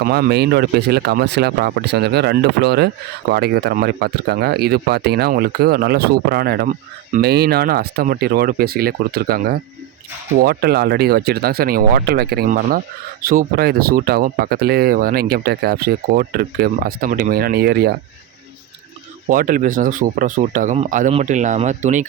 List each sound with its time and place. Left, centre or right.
0.0 s speech: right
19.3 s speech: right